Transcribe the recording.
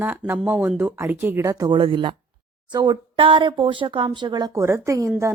ನಮ್ಮ ಒಂದು ಅಡಿಕೆ ಗಿಡ ತಗೊಳ್ಳೋದಿಲ್ಲ. ಸೊ ಒಟ್ಟಾರೆ ಪೋಷಕಾಂಶಗಳ ಕೊರತೆಯಿಂದ.